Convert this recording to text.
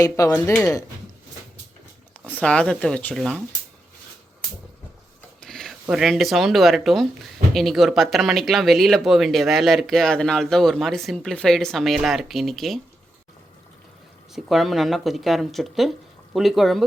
இப்போ வந்து சாதத்தை வச்சிடலாம். ஒரு 2 சவுண்டு வரட்டும். இன்றைக்கி ஒரு 10:30 மணிக்கெலாம் வெளியில் போக வேண்டிய வேலை இருக்குது. அதனால தான் ஒரு மாதிரி சிம்பிளிஃபைடு சமையலாக இருக்குது இன்றைக்கி. குழம்பு நல்லா கொதிக்க ஆரம்பிச்சுடுத்து. புளிக்குழம்பு.